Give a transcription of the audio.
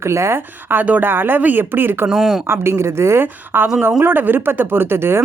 இருக்குல்ல, அதோட அளவு எப்படி இருக்கணும் அப்படிங்கிறது அவங்களோட விருப்பத்தை பொறுத்தது.